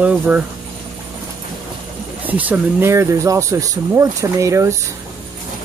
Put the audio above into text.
Over. See some in there. There's also some more tomatoes.